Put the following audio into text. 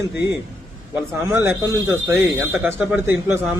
ఏంటి? వాళ్ళ సామాన్లు ఎక్కడి నుంచి వస్తాయి? ఎంత కష్టపడితే ఇంట్లో సామాన్లు.